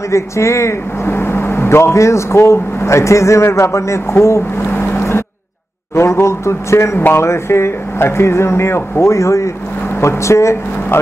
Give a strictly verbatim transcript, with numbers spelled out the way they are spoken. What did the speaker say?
আমি দেখছি ডকিন্স খুব অ্যাথিজমের ব্যাপার নিয়ে খুব শোরগোল তুলছেন, বাংলাদেশে অ্যাথিজম নিয়ে হই হই হচ্ছে।